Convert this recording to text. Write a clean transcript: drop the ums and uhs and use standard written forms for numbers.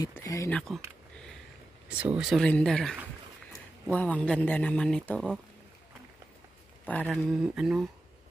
Ay, nako. So, surrender. Wow, ang ganda naman nito, oh. Parang ano.